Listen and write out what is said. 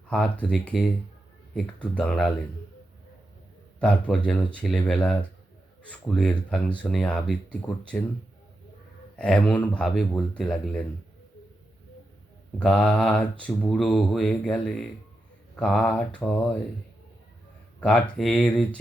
হাত রেখে একটু দাঁড়ালেন। তারপর যেন ছেলেবেলার স্কুলের ফাংশনে আবৃত্তি করছেন এমনভাবে বলতে লাগলেন, গাছ বুড়ো হয়ে গেলে কাঠ হয়, কাঠের।